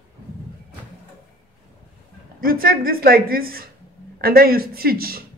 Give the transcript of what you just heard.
You take this like this and then you stitch.